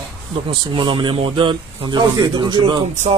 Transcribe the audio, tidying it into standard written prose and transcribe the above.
دوك نسقموا لهم les modèles ونديرو لهم فيديو دوك نديرو لكم.